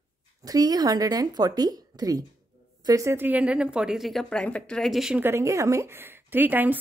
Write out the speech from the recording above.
343। फिर से 343 का प्राइम फैक्टराइजेशन करेंगे, हमें 3 टाइम्स।